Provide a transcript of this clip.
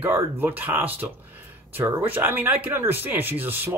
Guard looked hostile to her, which, I mean, I can understand. She's a small